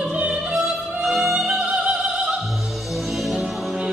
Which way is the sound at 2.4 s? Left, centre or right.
Centre.